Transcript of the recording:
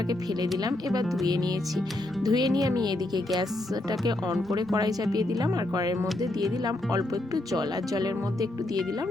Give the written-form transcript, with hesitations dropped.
ফেলে দিলাম। এবার ধুয়ে নিয়েছি। ধুয়ে নিয়ে আমি এদিকে গ্যাসটাকে অন করে কড়াই চাপিয়ে দিলাম। আর কড়াইয়ের মধ্যে দিয়ে দিলাম অল্প একটু জল, আর জলের মধ্যে একটু দিয়ে দিলাম।